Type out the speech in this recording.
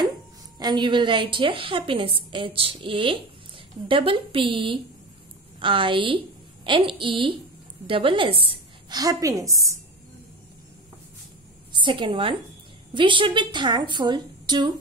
And you will write here happiness. H-A-P-P-I-N-E-S-S. Happiness. Second one, we should be thankful to.